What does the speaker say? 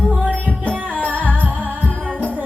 หรือเปล่า